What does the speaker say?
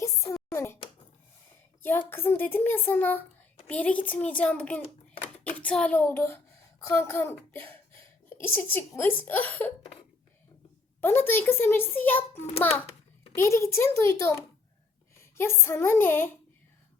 Ya sana ne? Ya kızım, dedim ya sana. Bir yere gitmeyeceğim bugün. İptal oldu. Kankam işi çıkmış. Bana duygu sömürüsü yapma. Bir yere gideceğini duydum. Ya sana ne?